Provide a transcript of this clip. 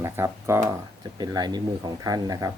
นะครับ ก็จะเป็นลายนิ้วมือของท่านนะครับ